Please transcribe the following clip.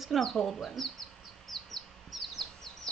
Just gonna hold one.